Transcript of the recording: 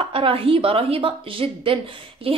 رهيبة رهيبة جدا.